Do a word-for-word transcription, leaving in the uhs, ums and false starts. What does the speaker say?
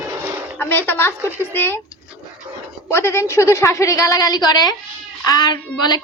আমি এই তো মাছ করতেছি। প্রতিদিন শুধু শাশুড়ি গালাগালি করে আর বলে।